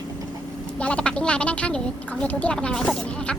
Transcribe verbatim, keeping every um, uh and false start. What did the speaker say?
เดี๋ยวเราจะปักลิงก์ไลน์ไปด้านข้างอยู่ของ YouTube ที่เรากำลังไลฟ์สดอยู่นะครับ